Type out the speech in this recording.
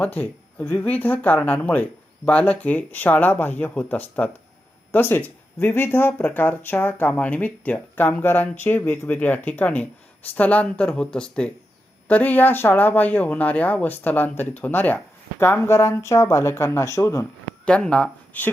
मध्ये विविध कारणांमुळे बालके शाळाबाह्य होत असतात. तसेच विविध प्रकारच्या कामानिमित्त कामगारांचे वेगवेगळ्या ठिकाणी स्थलांतर होत असते. तरी या शाळाबाह्य होणाऱ्या व स्थलांतरित होणाऱ्या कामगारांच्या बालकांना शोधून त्यांना.